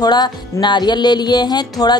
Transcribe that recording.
थोड़ा नारियल ले लिए हैं, थोड़ा।